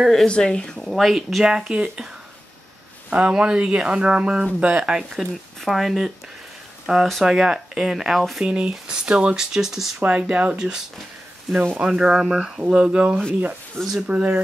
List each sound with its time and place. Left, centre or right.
0.0 s speech: centre
0.3 s speech: centre
0.9 s speech: centre
3.1 s speech: centre
5.1 s speech: centre
6.9 s speech: centre
8.5 s speech: centre
9.9 s speech: centre